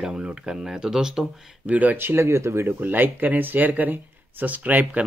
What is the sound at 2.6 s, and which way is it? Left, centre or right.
Speech, right.